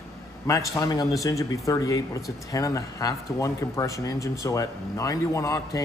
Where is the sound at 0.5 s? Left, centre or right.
Centre.